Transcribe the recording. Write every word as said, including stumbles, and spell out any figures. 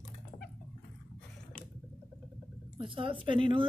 We saw it spinning a little.